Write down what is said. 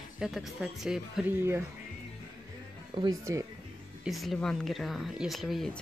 Это, кстати, при выезде из Левангера, если вы едете